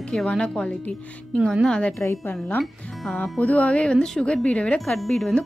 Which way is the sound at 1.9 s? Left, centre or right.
Left.